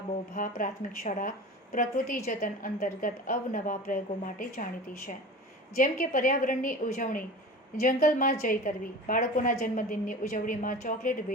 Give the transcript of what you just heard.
બોભા પ્રાથમિક શાળા પ્રકૃતિ જતન અંતર્ગત અવનવા પ્રયોગો માટે જાણીતી છે, જેમ કે પર્યાવરણની ઉજવણી જંગલમાં જઈ કરવી, બાળકોના જન્મદિનની ઉજવણીમાં ચોકલેટ.